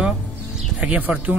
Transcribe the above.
Aquí en Fortuna.